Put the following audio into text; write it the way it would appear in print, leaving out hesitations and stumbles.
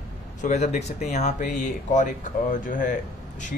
So guys आप देख सकते हैं यहाँ पे ये एक और एक जो है शीट।